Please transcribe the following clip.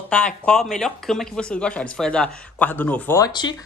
Tá, qual a melhor cama que vocês gostaram? Se foi a da quarto do Novote